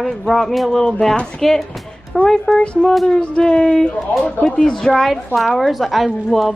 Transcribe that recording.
It brought me a little basket for my first Mother's Day with these dried flowers. I love